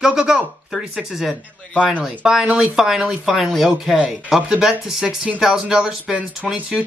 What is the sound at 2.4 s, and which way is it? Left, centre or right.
Speech, right.